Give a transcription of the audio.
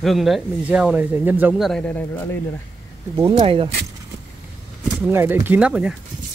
Gừng đấy, mình gieo này để nhân giống ra đây, đây này nó đã lên rồi này. Được 4 ngày rồi. 4 ngày đấy kín nắp rồi nhá.